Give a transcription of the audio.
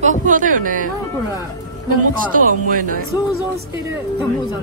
ふわふわだよね。何これ。お餅とは思えない。想像してるジャムじゃ。